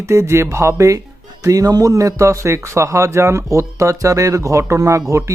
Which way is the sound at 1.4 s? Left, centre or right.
Right.